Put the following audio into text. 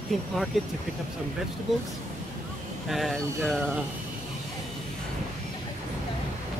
Pink Market to pick up some vegetables, and.